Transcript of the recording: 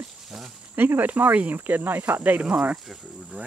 Huh? Maybe by tomorrow evening we get a nice hot day tomorrow. If it would rain.